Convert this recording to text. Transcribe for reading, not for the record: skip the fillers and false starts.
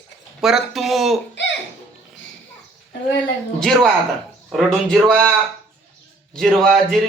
परत तू जिरवा आता, रडून जिरवा जिरवा.